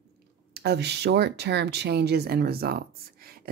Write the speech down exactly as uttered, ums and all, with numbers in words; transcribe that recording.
of short-term changes and results.